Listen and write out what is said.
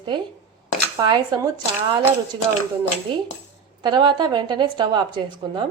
పాయసము చాలా రుచిగా ఉంటుందండి. తర్వాత వెంటనే స్టవ్ ఆఫ్ చేసుకుందాం.